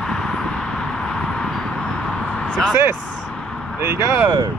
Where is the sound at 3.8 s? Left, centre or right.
Right.